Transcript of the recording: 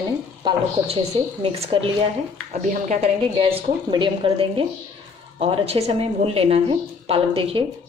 मैंने पालक को अच्छे से मिक्स कर लिया है। अभी हम क्या करेंगे, गैस को मीडियम कर देंगे और अच्छे से हमें भून लेना है। पालक देखिए।